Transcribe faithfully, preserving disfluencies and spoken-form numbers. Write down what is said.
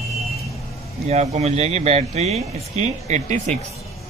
ये आपको मिल जाएगी बैटरी इसकी छियासी।